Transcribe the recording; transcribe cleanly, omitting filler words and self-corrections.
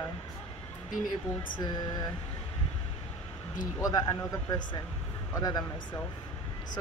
Being able to be another person other than myself. So.